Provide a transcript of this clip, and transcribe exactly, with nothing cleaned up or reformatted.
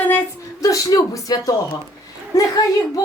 До шлюбу святого. Нехай їх Бог.